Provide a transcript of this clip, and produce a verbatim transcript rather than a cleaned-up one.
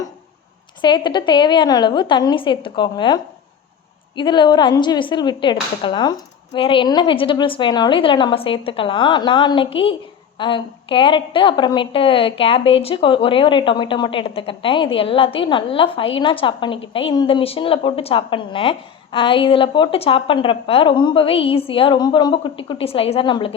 சேர்த்துட்டு தேவையான அளவு தண்ணி சேர்த்துக்கோங்க. இதில் ஒரு அஞ்சு விசில் விட்டு எடுத்துக்கலாம். வேறு என்ன வெஜிடபிள்ஸ் வேணாலும் இதில் நம்ம சேர்த்துக்கலாம். நான் அன்னைக்கு கேரட்டு அப்புறமேட்டு கேபேஜு, ஒரே ஒரு டொமேட்டோ மட்டும் எடுத்துக்கிட்டேன். இது எல்லாத்தையும் நல்லா ஃபைனாக சாப் பண்ணிக்கிட்டேன். இந்த மிஷினில் போட்டு சாப் பண்ணேன். இதில் போட்டு சாப் பண்ணுறப்ப ரொம்பவே ஈஸியாக ரொம்ப ரொம்ப குட்டி குட்டி ஸ்லைஸாக நம்மளுக்கு.